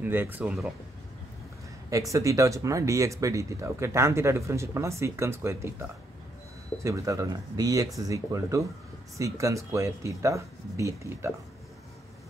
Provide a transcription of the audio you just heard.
இந்த எக்ஸ் வந்துடும். எக்ஸை தீட்டா வச்சு பண்ணால் dx by d theta. Okay, tan theta differentiate பண்ணால் சீக்கன் square theta. So இப்படி தள்ளுறங்க, dx is equal to secant square theta d theta.